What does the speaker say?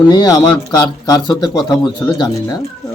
উনি আমার কার সাথে কথা বলছিল জানি না।